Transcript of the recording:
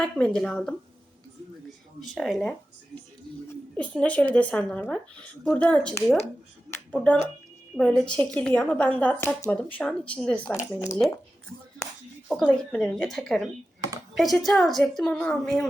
Mendil aldım. Şöyle. Üstünde şöyle desenler var. Buradan açılıyor. Buradan böyle çekiliyor ama ben daha takmadım. Şu an içinde ıslak mendili. Okula gitmeden önce takarım. Peçete alacaktım. Onu almayı